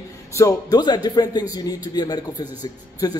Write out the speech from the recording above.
So those are different things you need to be a medical physicist.